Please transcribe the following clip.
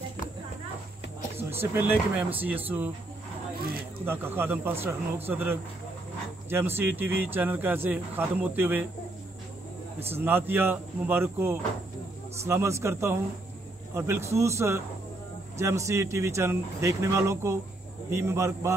सो इससे पहले कि मैं मसीह यीशु में खुदा का खादम पास्टर हनोक सदरक जय मसीह टीवी चैनल का ऐसे खादम होते हुए मिसेस नातिया मुबारक को सलाम अर्ज़ करता हूँ और बिलखसूस जय मसीह टीवी चैनल देखने वालों को भी मुबारकबाद।